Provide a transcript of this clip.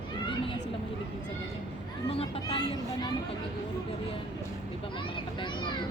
Hindi man yan sila mahilig din sa ganyan. Yung mga patayer ba na ano, pag nag-order yan, di ba may mga patayer na.